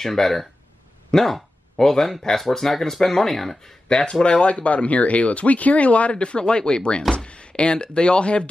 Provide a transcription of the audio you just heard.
Better? No. Well, then Passport's not going to spend money on it. That's what I like about them here at Haylett. We carry a lot of different lightweight brands, and they all have